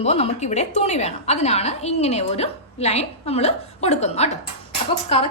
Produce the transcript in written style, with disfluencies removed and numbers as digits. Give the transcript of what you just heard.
നമുക്കിവിടെ തുണി വേണം. അതിനാണ് ഇങ്ങനെ ഒരു ലൈൻ നമ്മൾ കൊടുക്കുന്നത് കേട്ടോ. അപ്പോൾ.